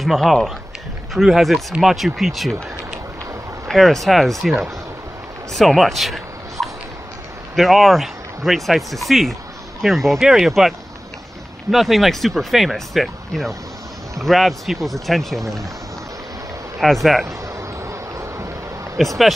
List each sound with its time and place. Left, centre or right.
0.0 s speech: centre
3.6 s speech: centre
11.7 s speech: centre
16.8 s speech: centre
17.6 s vehicle: right
18.9 s speech: centre